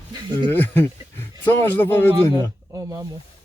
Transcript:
Co masz do powiedzenia? O mamo, o mamo.